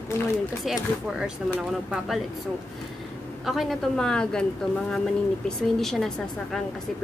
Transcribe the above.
Puno yun. Kasi every 4 hours naman ako nagpapalit. So, okay na to mga ganito, mga maninipis. So, hindi siya nasasakang kasi.